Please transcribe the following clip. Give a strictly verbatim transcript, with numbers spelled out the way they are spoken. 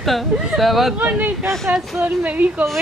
Zapata. Pone Cajasol, me dijo.